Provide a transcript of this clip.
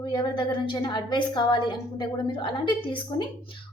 ఎవరి దగ్గర నుంచైనా అడ్వైస్ కావాలి అనుకుంటే కూడా మీరు అలాంటివి తీసుకొని.